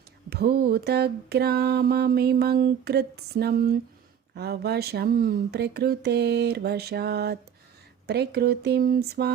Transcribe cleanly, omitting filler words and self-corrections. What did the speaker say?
భూతగ్రామమిమం కృత్స్నం అవశం ప్రకృతేర్వశాత్. ప్రకృతిం.